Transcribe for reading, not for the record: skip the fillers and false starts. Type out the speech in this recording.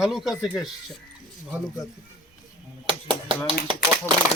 ভালুকা থেকে এসেছে, ভালুকা থেকে। আমি কিছু কথা বলতে।